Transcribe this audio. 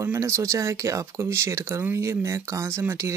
और मैंने सोचा है कि आपको भी शेयर करूँ ये मैं कहाँ से मटेरियल।